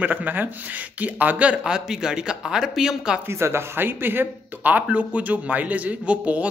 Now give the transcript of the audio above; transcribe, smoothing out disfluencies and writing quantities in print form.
में रखना है कि अगर आपकी गाड़ी का आरपीएम काफ़ी ज़्यादा हाई पे है तो आप लोग को जो माइलेज है वो बहुत।